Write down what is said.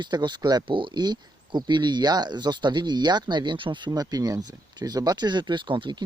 Z tego sklepu i zostawili jak największą sumę pieniędzy. Czyli zobaczysz, że tu jest konflikt.